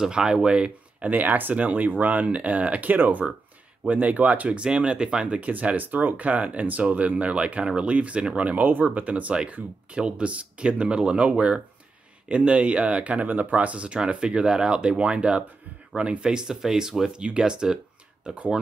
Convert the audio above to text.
Highway, and they accidentally run a kid over. When they go out to examine it, they find the kid's had his throat cut, and so then they're like kind of relieved because they didn't run him over, but then it's like, who killed this kid in the middle of nowhere? In the kind of in the process of trying to figure that out, they wind up running face to face with, you guessed it, the